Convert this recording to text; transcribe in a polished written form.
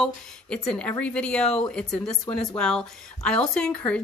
It's in every video. It's in this one as well. I also encourage